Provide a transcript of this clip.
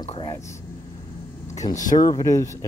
Democrats, conservatives.